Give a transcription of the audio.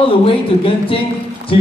All the way to Genting to